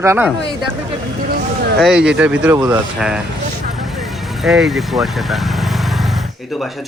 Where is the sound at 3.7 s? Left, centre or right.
Centre.